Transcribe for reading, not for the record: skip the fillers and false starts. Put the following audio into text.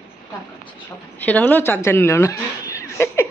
সেটা হলো চার্জার নিল না।